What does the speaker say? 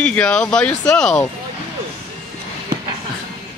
You go by yourself.